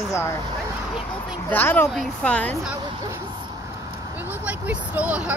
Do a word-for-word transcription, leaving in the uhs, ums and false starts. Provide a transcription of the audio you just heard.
Are. I think people think That'll be fun. How we're dressed. We look like we stole a